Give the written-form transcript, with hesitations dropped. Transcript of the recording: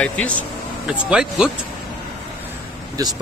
It's quite good. The